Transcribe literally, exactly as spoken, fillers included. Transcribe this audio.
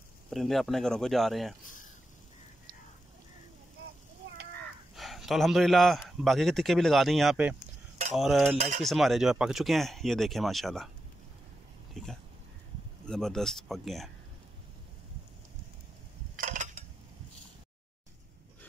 परिंदे अपने घरों को जा रहे हैं। तो अल्हम्दुलिल्लाह बाकी के टिक्के भी लगा दिए यहाँ पे, और लेग पीस हमारे जो है पक चुके हैं। ये देखें माशाल्लाह, ठीक है, ज़बरदस्त पक गए हैं।